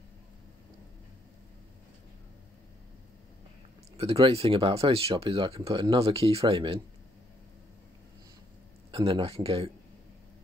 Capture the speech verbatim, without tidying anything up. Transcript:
But the great thing about Photoshop is I can put another keyframe in, and then I can go